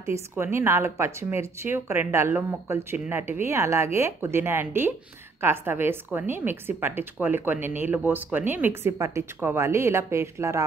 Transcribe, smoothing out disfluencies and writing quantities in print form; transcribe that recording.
తీసుకొని 4 పచ్చిమిర్చి, ఒక 2 అల్లం ముక్కలు చిన్నటివి, అలాగే పుదీనా అండి కాస్త వేసుకొని మిక్సీ పట్టించుకోవాలి. కొన్ని నీళ్ళు పోసుకొని మిక్సీ పట్టించుకోవాలి. ఇలా పేస్ట్లా.